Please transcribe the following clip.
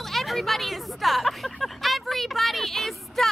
Everybody is stuck. Everybody is stuck.